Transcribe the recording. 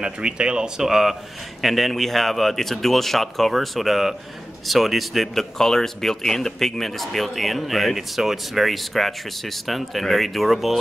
At retail also. And then we have, it's a dual shot cover, so the color is built in, the pigment is built in, and it's very scratch resistant and very durable.